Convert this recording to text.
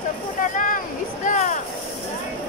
10 na lang, isda.